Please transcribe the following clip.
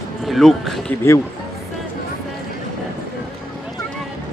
কি লুক, কি ভিউ।